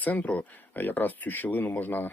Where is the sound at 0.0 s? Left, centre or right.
Left.